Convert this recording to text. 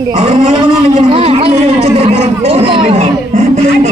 அவர் மூலமா நீங்க.